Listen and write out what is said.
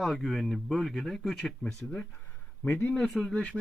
Güvenli bölgelere göç etmesidir. Medine Sözleşmesi.